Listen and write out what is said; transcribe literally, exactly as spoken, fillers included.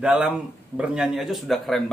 Dalam bernyanyi aja sudah keren.